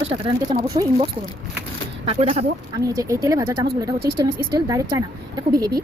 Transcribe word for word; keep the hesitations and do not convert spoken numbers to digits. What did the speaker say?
টাকা। যারা নিতে চান অবশ্যই ইনবক্স করুন। তারপরে দেখাবো আমি এই যে এই তেলে ভাজা চামচগুলো, এটা হচ্ছে stainless steel direct China, এটা খুবই হেভি।